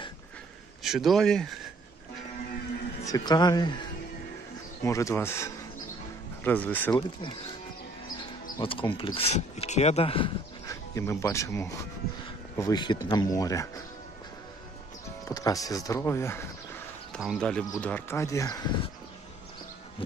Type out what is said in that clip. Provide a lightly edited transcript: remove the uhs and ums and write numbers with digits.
Чудові, цікаві, можуть вас розвеселити. От комплекс Ікеда, і ми бачимо вихід на море. По трасі здоров'я, там далі буде Аркадія.